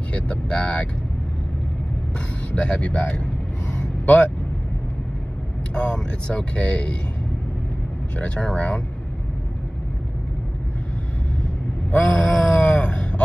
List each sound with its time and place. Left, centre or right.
0.1 s speech: left
2.1 s speech: left
5.8 s speech: left
8.2 s speech: left
11.9 s a sound: left